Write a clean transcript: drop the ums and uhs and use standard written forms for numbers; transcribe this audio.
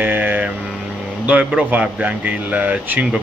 Dovrebbero farvi anche il 5.